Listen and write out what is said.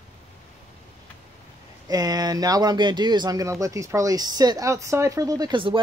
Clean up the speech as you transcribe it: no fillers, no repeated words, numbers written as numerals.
And now what I'm going to do is I'm going to let these probably sit outside for a little bit because the weather.